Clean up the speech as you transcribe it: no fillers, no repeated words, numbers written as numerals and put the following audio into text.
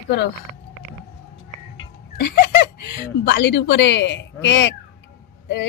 করো বালির উপরে কেক।